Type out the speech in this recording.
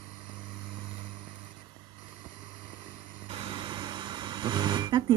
Các thế.